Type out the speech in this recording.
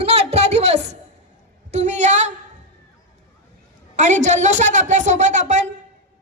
18 दिवस तुम्ही या आणि जल्लोषात आपल्या सोबत आपण.